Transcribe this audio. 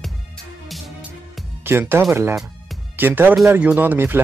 Kentavrlar. Kentavrlar Yunon miflari.